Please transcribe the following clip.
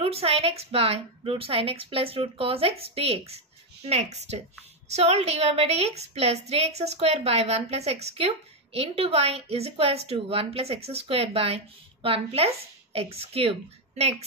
Root sin x by root sin x plus root cos x dx. Next, solve dy by dx plus 3x square by 1 plus x cube into y is equals to 1 plus x square by 1 plus x cube. Next,